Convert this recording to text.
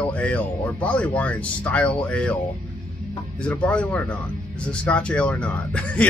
Ale, or barley wine style ale. Is it a barley wine or not? Is it a Scotch ale or not?